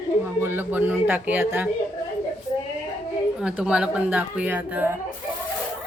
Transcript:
मग बोललो बनवून टाकूया आता, तुम्हाला पण दाखवूया आता.